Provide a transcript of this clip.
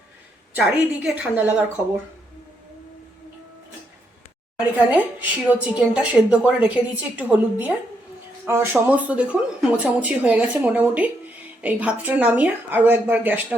চারিদিকে ঠান্ডা লাগার খবর। আর এখানে শিরো চিকেনটা সেদ্ধ করে রেখে দিয়েছি একটু হলুদ দিয়ে। আর সমস্ত দেখুন মোছামুছি হয়ে গেছে মোটামুটি। এই ভাতটা নামিয়ে আরও একবার গ্যাসটা।